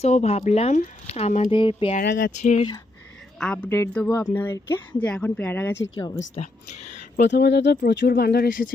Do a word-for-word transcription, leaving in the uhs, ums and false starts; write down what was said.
তো ভাবলাম আমাদের পেয়ারা গাছের আপডেট দেবো আপনাদেরকে যে এখন পেয়ারা গাছের কী অবস্থা। প্রথমত তো প্রচুর বাঁদর এসেছে।